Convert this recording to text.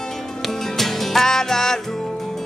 Alalu.